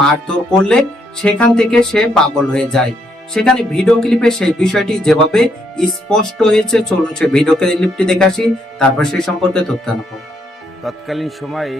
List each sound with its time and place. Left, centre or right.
0.0 s speech: centre